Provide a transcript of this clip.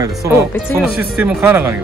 そのシステム変えなあかんけど。